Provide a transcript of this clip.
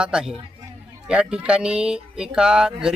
आहे. या ठिकाणी एका गरीब.